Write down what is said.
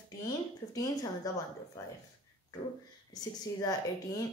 15, 15 7 is 105. True. 6 3 is 18.